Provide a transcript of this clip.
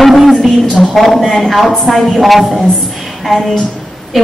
Always be to halt men outside the office, and it